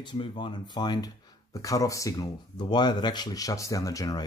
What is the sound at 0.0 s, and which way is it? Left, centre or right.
Speech, centre.